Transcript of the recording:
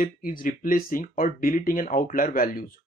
Is replacing or deleting an outlier values.